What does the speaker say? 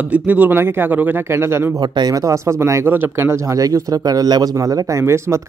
इतनी दूर बना के क्या करोगे, जहाँ कैंडल जाने में बहुत टाइम है, तो आसपास बनाया करो, जब कैंडल जहाँ जाएगी उस तरफ लेवल्स बना लेना, टाइम वेस्ट मत।